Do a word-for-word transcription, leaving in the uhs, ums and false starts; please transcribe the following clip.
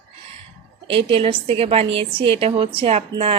এই টেলার্স থেকে বানিয়েছি। এটা হচ্ছে আপনার।